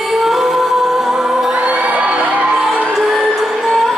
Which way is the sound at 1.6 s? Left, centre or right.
Right.